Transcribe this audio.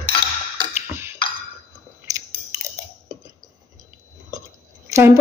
Kain.